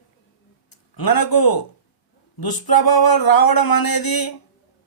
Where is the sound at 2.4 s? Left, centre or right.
Left.